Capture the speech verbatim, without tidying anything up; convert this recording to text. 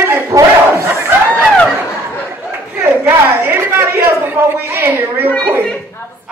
Breaths. Good God. Anybody else before we end it real quick?